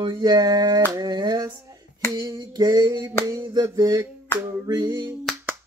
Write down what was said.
Yes, he gave me the victory.